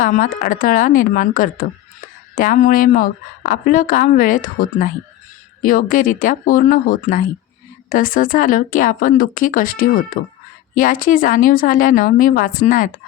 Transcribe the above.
कामात अडथळा निर्माण करतं. त्यामुळे मग आपलं काम वेळेत होत नाही, योग्यरित्या पूर्ण होत नाही. तसं झालं की आपण दुःखी कष्टी होतो. याची जाणीव झाल्यानं मी वाचण्यात.